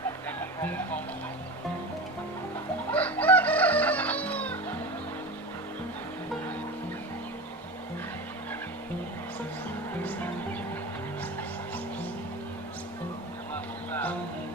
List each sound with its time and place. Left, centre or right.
0.3 s a sound: centre
2.9 s chicken: centre
10.0 s music: centre
13.9 s music: centre